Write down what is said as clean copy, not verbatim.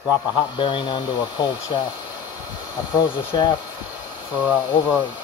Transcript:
Drop a hot bearing onto a cold shaft. I froze the shaft for over